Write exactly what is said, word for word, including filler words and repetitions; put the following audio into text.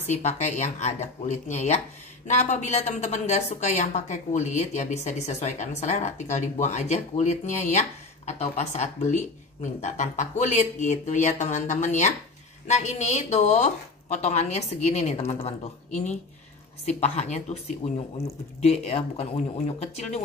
Masih pakai yang ada kulitnya ya. Nah, apabila teman-teman gak suka yang pakai kulit ya bisa disesuaikan selera, tinggal dibuang aja kulitnya ya, atau pas saat beli minta tanpa kulit gitu ya teman-teman ya. Nah, ini tuh potongannya segini nih teman-teman tuh. Ini si pahanya tuh si unyu-unyu gede ya, bukan unyu-unyu kecil nih.